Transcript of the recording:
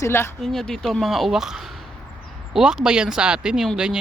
Sila. Yun dito ang mga uwak. Uwak ba yan sa atin? Yung ganyan.